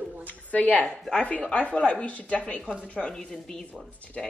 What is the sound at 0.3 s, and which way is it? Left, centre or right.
A woman's voice, left.